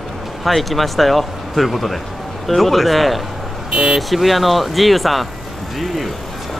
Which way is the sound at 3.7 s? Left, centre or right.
Centre.